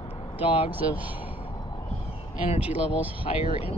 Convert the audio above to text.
Dogs of energy levels higher in